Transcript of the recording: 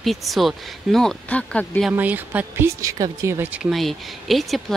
500. Но так как для моих подписчиков, девочки мои, эти